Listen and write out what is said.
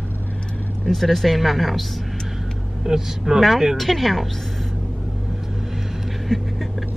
Instead of saying Mountain House. It's Mountain House.